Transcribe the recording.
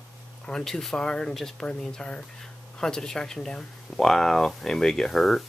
on too far and just burned the entire haunted attraction down. Wow. Anybody get hurt?